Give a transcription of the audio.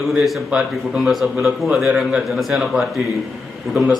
Telugu Desam party కుటుంబ సభ్యులకు, అదే రకంగా జనసేన పార్టీ కుటుంబ